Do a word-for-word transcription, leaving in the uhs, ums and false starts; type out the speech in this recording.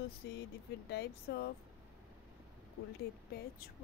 See different types of quilted patch.